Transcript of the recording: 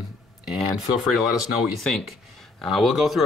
And feel free to let us know what you think. We'll go through